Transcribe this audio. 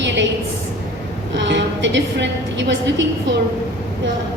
Simulates the different, he was looking for the